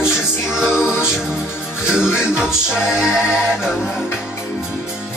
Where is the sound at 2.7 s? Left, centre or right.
Centre.